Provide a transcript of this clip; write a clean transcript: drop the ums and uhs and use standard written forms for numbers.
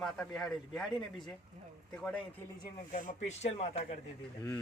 માતા બેહાડેલી, બેહાડીને બીજે તે કોડે અહીંથી લીજીને ઘરમાં સ્પેશિયલ માતા કરી દીધી.